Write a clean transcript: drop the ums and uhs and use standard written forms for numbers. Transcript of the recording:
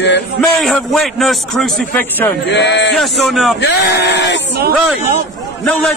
May have witnessed crucifixion. Yes. Yes or no? Yes! Right. Now let's